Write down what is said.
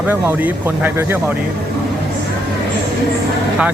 มัลดีฟคนไทยไปเที่ยวมัลดีฟ พา